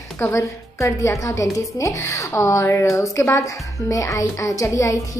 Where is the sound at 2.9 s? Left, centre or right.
Left.